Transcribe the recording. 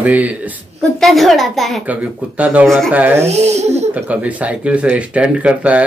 कभी कुत्ता दौड़ाता है, कभी कुत्ता दौड़ाता है, तो कभी साइकिल से स्टैंड करता है।